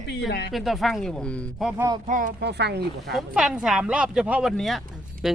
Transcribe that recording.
ปีนะ เป็นตาฟังอยู่บ่ พอฟังอยู่บ่ครับ ผมฟังสามรอบเฉพาะวันเนี้ย